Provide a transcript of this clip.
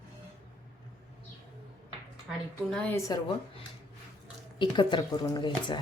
आणि पुन्हा हे सर्व एकत्र करून घ्यायचं आहे.